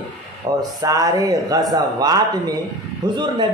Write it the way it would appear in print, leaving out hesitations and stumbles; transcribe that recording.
और सारे ग़ज़वात में हुज़ूर नबी।